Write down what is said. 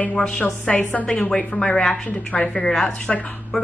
Where she'll say something and wait for my reaction to try to figure it out. So she's like, we're